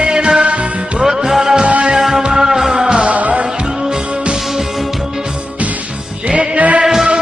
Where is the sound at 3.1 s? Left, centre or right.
Right.